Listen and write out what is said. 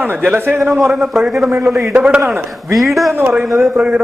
ജലസേചനം എന്ന് പറയുന്നത് പ്രകൃതിയുടെ മേളിലുള്ള ഇടപെടലാണ്. വീട് എന്ന് പറയുന്നത് പ്രകൃതിയുടെ